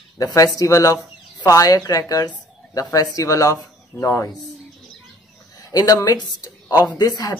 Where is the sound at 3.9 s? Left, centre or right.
Left.